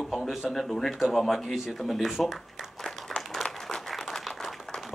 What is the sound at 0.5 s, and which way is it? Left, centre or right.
A man's voice, centre.